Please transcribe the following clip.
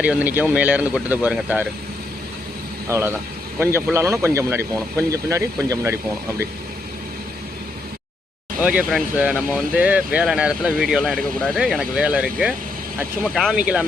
வந்து நிற்கவும் மேலே இருந்து கொட்டுது பாருங்கள் தார். அவ்வளோதான். கொஞ்சம் ஃபுல்லானோன்னா கொஞ்சம் முன்னாடி போகணும், கொஞ்சம் பின்னாடி, கொஞ்சம் முன்னாடி போகணும் அப்படி. ஓகே ஃப்ரெண்ட்ஸ், நம்ம வந்து வேலை நேரத்தில் வீடியோலாம் எடுக்கக்கூடாது. எனக்கு வேலை இருக்குது. அது சும்மா காமிக்கலாமே.